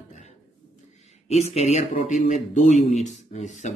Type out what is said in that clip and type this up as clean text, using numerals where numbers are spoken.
इस carrier protein में दो यूनिट्स सब।